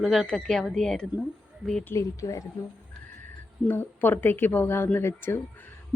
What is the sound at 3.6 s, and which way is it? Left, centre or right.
A woman's voice, left.